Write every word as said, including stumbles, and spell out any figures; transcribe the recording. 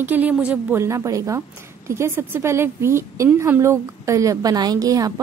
के लिए मुझे बोलना पड़ेगा, ठीक है। सबसे पहले वी इन हम लोग बनाएंगे यहाँ पर।